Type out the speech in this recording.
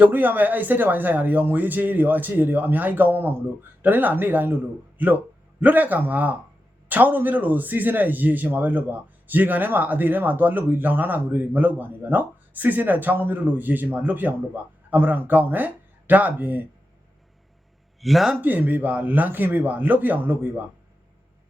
ကြုံတွေ့ရမယ့်အဲ့စိတ်ဓာတ်ပိုင်းဆိုင်ရာတွေရောငွေချေးတွေရောအချစ်တွေရောအများကြီးကောင်းအောင်မှာမလို့တနင်္လာနေ့တိုင်းလို့လွတ်လွတ်တဲ့အခါမှာချောင်းတို့မြစ်တို့လိုစီးဆင်းတဲ့ရေရှင်မှာပဲလွတ်ပါ။ရေကန်ထဲမှာအသေးထဲမှာသွားလွတ်ပြီးလောင်ထားတာမျိုးတွေမလုပ်ပါနဲ့ဗျာနော်စီးဆင်းတဲ့ချောင်းတို့မြစ်တို့လိုရေရှင်မှာလွတ်ဖြစ်အောင်လွတ်ပါ။အမရန်ကောင်းတယ်ဒါအပြင်လမ်းပြင်ပေးပါလမ်းခင်းပေးပါလွတ်ဖြစ်အောင်လွတ်ပေးပါ။